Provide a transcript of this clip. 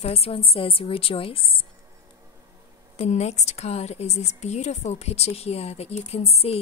First one says rejoice. The next card is this beautiful picture here that you can see.